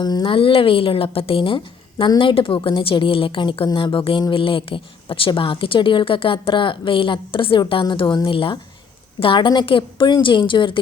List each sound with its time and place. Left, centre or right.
0.0 s speech: left